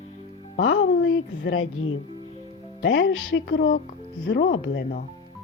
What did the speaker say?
Павлик зрадів. Перший крок зроблено.